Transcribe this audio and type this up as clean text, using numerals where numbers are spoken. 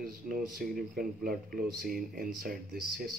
There is no significant blood flow seen inside this cyst.